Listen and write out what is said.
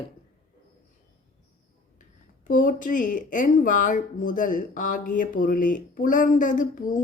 போற்றி என் வாழ் முதல் ஆகிய பொருளே. புலர்ந்தது.